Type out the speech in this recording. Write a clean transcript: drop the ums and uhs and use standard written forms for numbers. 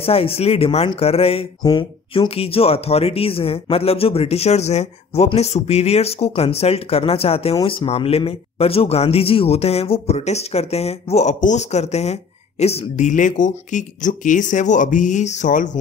ऐसा इसलिए डिमांड कर रहे हों क्योंकि जो अथॉरिटीज़ हैं, मतलब जो ब्रिटिशर्स हैं, वो अपने सुपीरियर्स को कंसल्ट करना चाहते हों इस मामले में। पर जो गांधी जी होते हैं वो प्रोटेस्ट करते हैं, वो अपोज करते हैं इस डिले को कि जो केस है वो अभी ही सॉल्व।